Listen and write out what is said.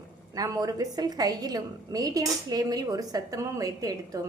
நாம் ஒரு whistle ஹையிலும் medium ஃப்ளேமில் ஒரு சத்தமும் வைத்து எடுத்தோம்.